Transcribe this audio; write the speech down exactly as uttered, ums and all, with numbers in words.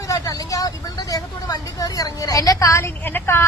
ഇതായിട്ട് അല്ലെങ്കിൽ ആ ഇവളുടെ ദേഹത്തൂടെ വണ്ടി കയറി ഇറങ്ങിയേ. എന്റെ കാലി എന്റെ കാ.